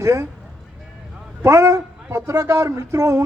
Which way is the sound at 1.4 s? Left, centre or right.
Right.